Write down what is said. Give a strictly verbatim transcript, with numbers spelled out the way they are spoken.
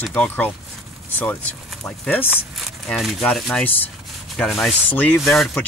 Velcro, so it's like this, and you've got it nice, you've got a nice sleeve there to put